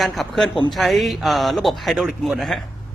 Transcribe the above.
การขับเคลื่อนผมใช้ระบบไฮดรอลิกหมดนะฮะ